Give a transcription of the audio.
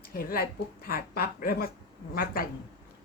เห็นอะไรปุ๊บถ่ายปั๊บแล้วมาแต่ง